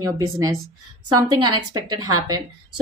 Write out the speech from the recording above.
Your business, something unexpected happened. So